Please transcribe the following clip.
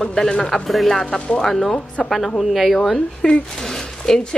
Magdala ng abrelata po, ano, sa panahon ngayon. And